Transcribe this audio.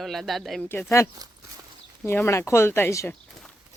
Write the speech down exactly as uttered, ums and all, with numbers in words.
ઓલા દાદા એમ કે ચાલ, એ હમણાં ખોલતા છે.